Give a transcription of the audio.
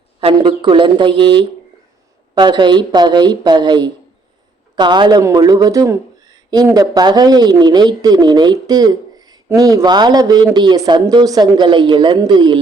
அன்பு குழந்தையே, பகை பகை பகை. காலம் முழுவதும் இந்த பகையை நினைத்து நினைத்து நீ வாழ வேண்டிய சந்தோஷங்களை இழந்து.